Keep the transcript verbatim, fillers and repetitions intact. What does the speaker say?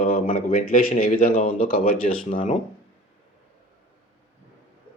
మనకు వెంటిలేషన్ ఏ విధంగా ఉందో కవర్ చేస్తున్నాను.